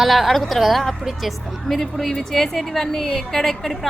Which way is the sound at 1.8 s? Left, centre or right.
Centre.